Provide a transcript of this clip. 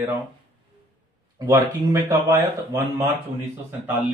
रहा हूं। वर्किंग में कब आया? तो 1 मार्च 1947।